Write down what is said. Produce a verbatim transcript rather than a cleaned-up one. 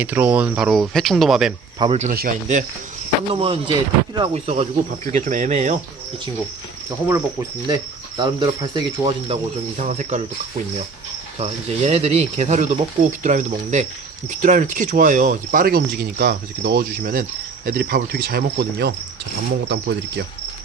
들어온 바로 회충도마뱀 밥을 주는 시간인데, 한 놈은 이제 탈피를 하고 있어가지고 밥 주기가 좀 애매해요. 이 친구 허물을 벗고 있는데 나름대로 발색이 좋아진다고 좀 이상한 색깔을 또 갖고 있네요. 자, 이제 얘네들이 게사료도 먹고 귀뚜라미도 먹는데 귀뚜라미를 특히 좋아해요. 이제 빠르게 움직이니까. 그래서 이렇게 넣어주시면은 애들이 밥을 되게 잘 먹거든요. 자, 밥 먹는 것도 한번 보여드릴게요.